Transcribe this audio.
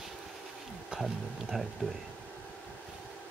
看的不太对。